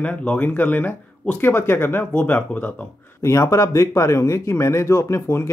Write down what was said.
है, लॉगिन कर लेना है। उसके बाद क्या करना है वो मैं आपको बताता हूँ। तो यहाँ पर आप देख पा रहे होंगे कि मैंने जो अपने फ़ोन के